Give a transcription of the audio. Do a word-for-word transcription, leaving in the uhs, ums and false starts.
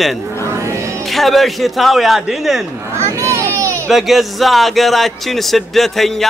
ከበሽታው ያድነን። በገዛ አገራችን ስደተኛ።